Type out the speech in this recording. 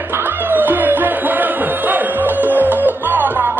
Mama.